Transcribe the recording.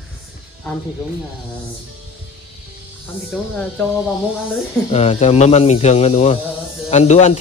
Ăn thì cũng cho vào mồm ăn đấy. À, cho mâm ăn bình thường thôi đúng không? Ăn đũa ăn.